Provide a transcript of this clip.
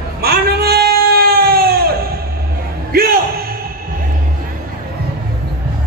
Manangan! Yo!